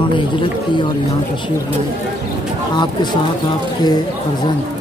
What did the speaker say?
उन्होंने हिजरत की और यहाँ तशरीफ़ लाए। आपके साथ आपके फ़र्ज़ंद।